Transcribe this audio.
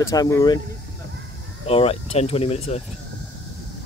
The time we were in. All right, 10-20 minutes left.